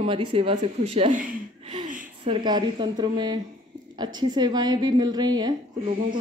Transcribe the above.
हमारी सेवा से खुश है। सरकारी तंत्र में अच्छी सेवाएं भी मिल रही हैं तो लोगों को।